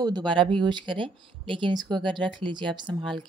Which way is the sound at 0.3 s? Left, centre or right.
Right.